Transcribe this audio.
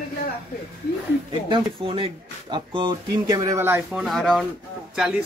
एकदम फोन है आपको 3 कैमरे वाला आईफोन अराउंड 40।